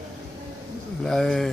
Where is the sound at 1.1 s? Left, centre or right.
Centre.